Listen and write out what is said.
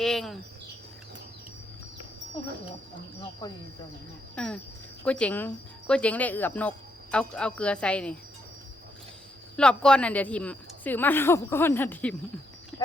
อง นกก็ดีตัวนั้นเนาะ เออก๋วยเจ๋งก๋วยเจ๋งได้เอือบนก เอาเกลือใส่นี่ รอบก้อนนั่นเดี๋ยวทิมซื้อมารอบก้อนน่ะทิม